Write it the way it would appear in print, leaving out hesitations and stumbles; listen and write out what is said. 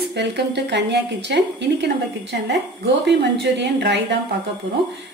Welcome to Kanya kitchen. இன்னைக்கு நம்ம கிச்சன்ல கோபி மஞ்சூரியன் ட்ரை தான் பார்க்க போறோம்.